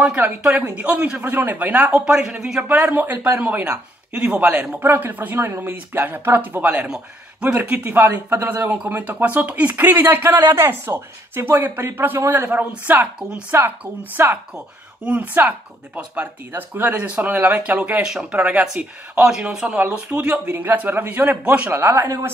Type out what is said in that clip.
Anche la vittoria, quindi o vince il Frosinone e va in A, o pareggiano e vince il Palermo e il Palermo va in A. Io tifo Palermo, però anche il Frosinone non mi dispiace, però tifo Palermo. Voi per chi tifate? Fatelo sapere con un commento qua sotto. Iscriviti al canale adesso se vuoi che per il prossimo mondiale farò un sacco, un sacco, un sacco, un sacco di post partita. Scusate se sono nella vecchia location, però ragazzi oggi non sono allo studio. Vi ringrazio per la visione, buon shalalala e noi come